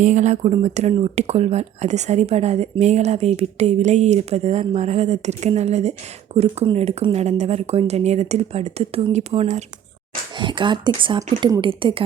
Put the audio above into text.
மேகலா குடும்பத்துடன் ஒட்டிக் கொள்வாள். அது சரிபடாது. மேகலாவை விட்டு விலகியிருப்பதுதான் மரகதத்திற்கு நல்லது. குறுக்கும் நெடுக்கும் நடந்தவர் கொஞ்ச நேரத்தில் படுத்து தூங்கிப் போனார். கார்த்திக் சாப்பிட்டு முடித்து.